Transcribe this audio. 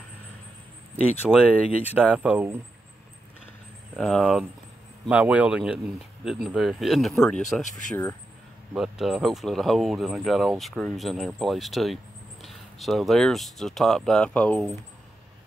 Each leg, each dipole. My welding isn't the prettiest, that's for sure. But hopefully it'll hold, and I got all the screws in their place too. So there's the top dipole.